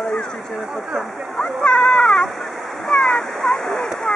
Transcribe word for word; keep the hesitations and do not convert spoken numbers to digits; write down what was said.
Ale jeszcze idziemy pod ten. O tak, tak, chodźmy.